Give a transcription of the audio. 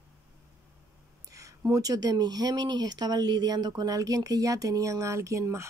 Muchos de mis Géminis estaban lidiando con alguien que ya tenían a alguien más.